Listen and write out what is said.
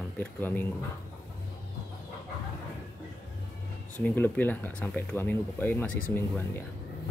Hampir 2 minggu, seminggu lebih lah, nggak sampai 2 minggu, pokoknya masih semingguan ya.